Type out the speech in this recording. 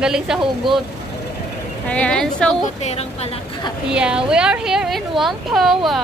Galing sa hugot. Ayan, so Hugoterang palaka. Yeah, we are here in Whampoa.